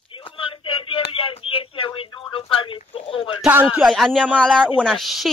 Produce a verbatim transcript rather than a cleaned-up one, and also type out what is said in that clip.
The woman said baby that daycare we do the for it for over. Thank you. And them all our own a shit.